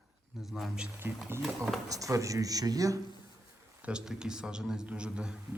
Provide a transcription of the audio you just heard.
Не знаємо, чи такі є, але стверджують, що є. Теж такий саджанець дуже.